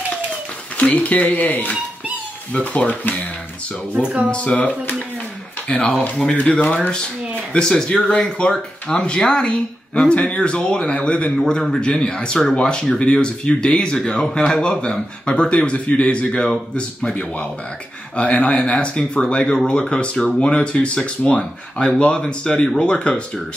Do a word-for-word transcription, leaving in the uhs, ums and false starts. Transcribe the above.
A K A the Clark Man. So we'll open this up. And I'll, want me to do the honors? Yeah. This says, Dear Greg and Clark, I'm Johnny, and I'm ten years old, and I live in Northern Virginia. I started watching your videos a few days ago, and I love them. My birthday was a few days ago. This might be a while back. Uh, and I am asking for Lego Roller Coaster one oh two six one. I love and study roller coasters.